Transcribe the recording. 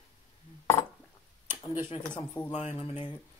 I'm just drinking some Food Lion lemonade.